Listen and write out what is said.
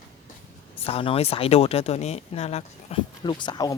สาวน้อยสายโดดนะตัวนี้น่ารัก ลูกสาวของ